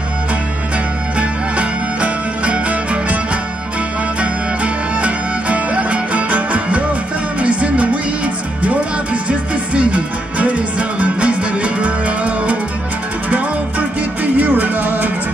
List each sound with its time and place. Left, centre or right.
1.1 s music: right
5.0 s music: right